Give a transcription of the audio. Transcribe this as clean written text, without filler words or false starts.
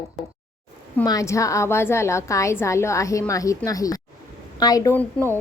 माझ्या आवाजाला काय झालं आहे माहीत नाही. I don't know.